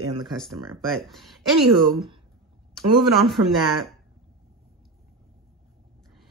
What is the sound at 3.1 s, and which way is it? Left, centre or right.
Speech, centre.